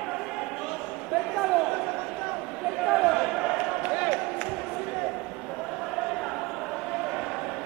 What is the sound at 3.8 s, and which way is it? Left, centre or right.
Basketball bounce, centre.